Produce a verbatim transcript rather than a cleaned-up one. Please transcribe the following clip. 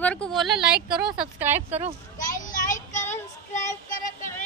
को बोलो लाइक करो, सब्सक्राइब करो। लाइक करो, सब्सक्राइब करो।